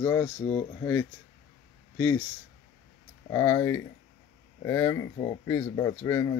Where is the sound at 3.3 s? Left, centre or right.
Centre.